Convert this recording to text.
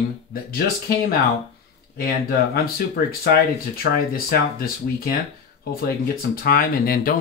That just came out, and I'm super excited to try this out this weekend. Hopefully I can get some time, and then don't